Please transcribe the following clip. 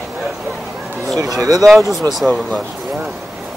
Türkiye'de daha ucuz mesela bunlar. Yani.